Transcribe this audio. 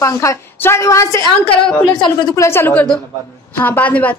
पंखा शायद वहां से ऑन करो, कूलर चालू कर दो, कूलर चालू कर दो। हाँ बाद में बात।